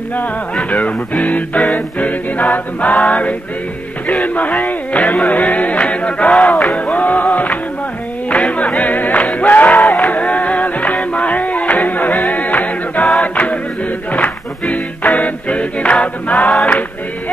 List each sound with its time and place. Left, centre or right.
0.7 s music: left
9.8 s music: centre
10.0 s music: left
13.2 s choir: left
14.1 s music: left
16.3 s a sound: centre